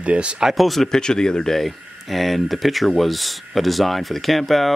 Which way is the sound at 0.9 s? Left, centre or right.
Centre.